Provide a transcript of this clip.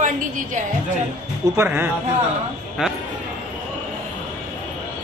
पंडित जी जाए। ऊपर हैं। हाँ।